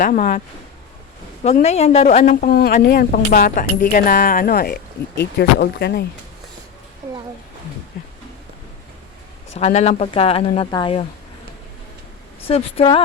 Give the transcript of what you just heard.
Salamat. Wag na yan, laruan ng pang ano yan, pang bata. Hindi ka na ano, 8 years old ka na eh. Hello. Saka na lang pagka ano na tayo. Subscribe!